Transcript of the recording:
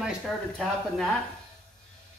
I started tapping that.